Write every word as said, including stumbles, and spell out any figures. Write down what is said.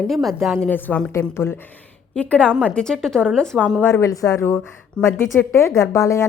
మద్ది ఆంజనేయ స్వామి temple. ఇక్కడ మద్ది చెట్టు త్వరలో స్వామివారు వెలిసారు. మద్ది చెట్టే గర్భాలయాన్ని.